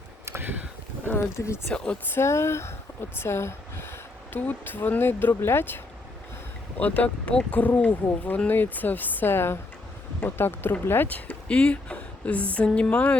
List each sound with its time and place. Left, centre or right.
0.3 s a sound: right
1.0 s speech: left
1.7 s speech: centre
2.1 s speech: left
11.4 s speech: centre